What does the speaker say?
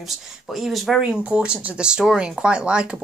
But he was very important to the story and quite likeable.